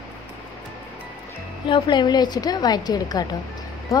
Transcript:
Law ഫ്ലെയിമിൽ വെച്ചിട്ട് വഴറ്റിയെടുക്കാം കേട്ടോ. അപ്പോൾ